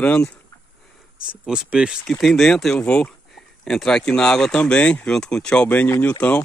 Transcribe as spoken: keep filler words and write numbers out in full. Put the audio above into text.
Os peixes que tem dentro, eu vou entrar aqui na água também, junto com o Tchau Ben e o Newton.